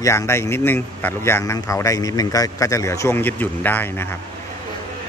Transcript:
ยางได้อีกนิดนึงตัดลูกยางนั่งเพลาได้อีกนิดนึงก็จะเหลือช่วงยืดหยุ่นได้นะครับ